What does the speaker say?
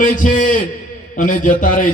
છે અને જતા રહે.